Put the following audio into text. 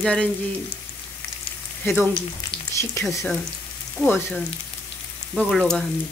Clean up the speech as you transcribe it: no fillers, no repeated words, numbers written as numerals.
전자레인지 해동시켜서 구워서 먹으려고 합니다.